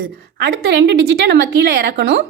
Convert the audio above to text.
அடுத்த 2 டிஜிட்டை நம்ம கீழே இறக்கணும்.